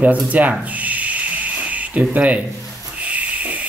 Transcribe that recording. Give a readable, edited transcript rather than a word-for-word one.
标是这样，嘘，对不对？嘘。